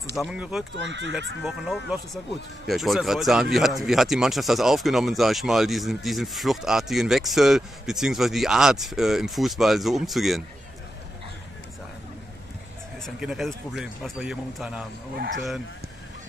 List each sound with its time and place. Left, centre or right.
0.2 s speech: centre
0.7 s speech: right
1.4 s speech: centre
13.0 s speech: centre